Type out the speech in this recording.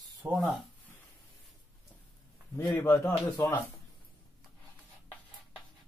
சோனா மீறி பார்த்தோம். அடுத்து சோனா.